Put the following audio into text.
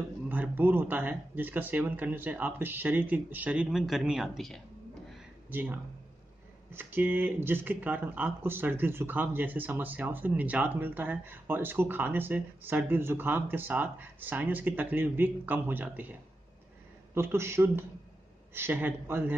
भरपूर होता है, जिसका सेवन करने से आपके शरीर में गर्मी आती है। जी हाँ, जिसके कारण आपको सर्दी ज़ुकाम जैसी समस्याओं से निजात मिलता है और इसको खाने से सर्दी ज़ुकाम के साथ साइनस की तकलीफ भी कम हो जाती है। दोस्तों, शुद्ध शहद और।